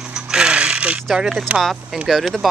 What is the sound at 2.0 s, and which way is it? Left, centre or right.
Speech, centre.